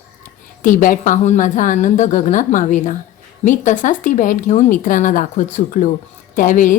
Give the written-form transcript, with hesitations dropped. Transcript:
ती बॅट पाहून माझा आनंद गगनात मावेना. मी तसाच ती बॅट घेऊन मित्रांना दाखवत सुटलो. त्यावेळेस.